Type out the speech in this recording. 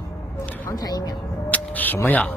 狂犬疫苗。什么呀？